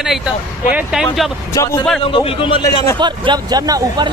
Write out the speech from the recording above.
नहीं तो एक टाइम जब ऊपर बिल्कुल मत ले जाना। ऊपर जब ना ऊपर।